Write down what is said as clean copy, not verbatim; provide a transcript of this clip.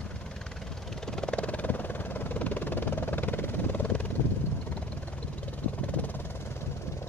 (no speech)